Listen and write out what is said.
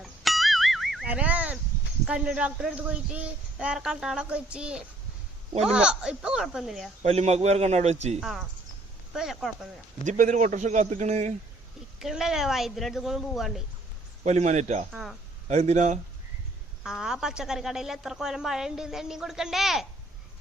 ഞാൻ കണ്ണു ഡോക്ടറെ അടുത്ത് പോയിട്ട് വേറെ കണ്ണാടൊക്കെ വെച്ച്. ഇപ്പൊ കുഴപ്പമൊന്നുമില്ല. വല്യമ്മക്ക് വേറെ കണ്ണാട വെച്ച്? ആ, ഇപ്പൊ കുഴപ്പമൊന്നുമില്ല. ഇജിപ്പ എന്തിനു ഓട്ടോറിക്ഷ കാത്തിക്കണ്? ഇക്കണ്ടല്ലേ വൈദ്യുതി അടുത്ത് കൊണ്ട് പോവാണ്ട്. വല്യമാനേറ്റാ? ആ. അതെന്തിനാ? ആ പച്ചക്കറി കടയിൽ എത്ര കൊലം പഴം ഉണ്ട് എണ്ണി കൊടുക്കണ്ടേ?